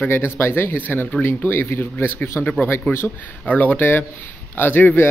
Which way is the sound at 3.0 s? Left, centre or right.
Left.